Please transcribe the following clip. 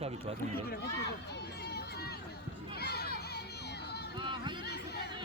하기 좋았는데.